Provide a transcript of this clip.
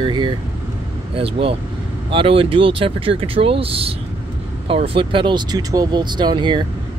Here as well. Auto and dual temperature controls, power foot pedals, two 12 volts down here.